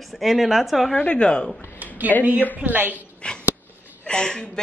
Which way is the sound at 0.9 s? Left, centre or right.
Left.